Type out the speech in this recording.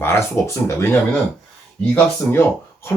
말할 수가 없습니다. 왜냐하면은 이 값은요.